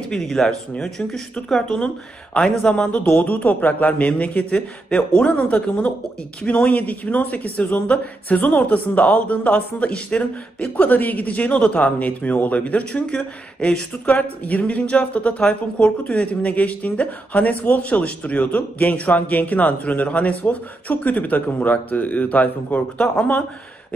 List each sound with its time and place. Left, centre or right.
0.1 s speech: centre; by 23.4 s left